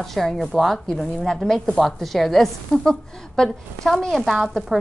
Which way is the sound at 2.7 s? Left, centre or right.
Centre.